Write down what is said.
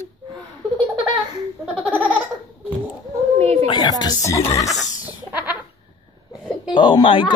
Amazing. I have to see this. Oh my